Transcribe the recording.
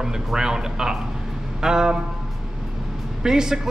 From the ground up. Basically,